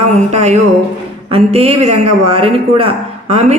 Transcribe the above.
ఉంటాయో అంతే విధంగా వారిని కూడా.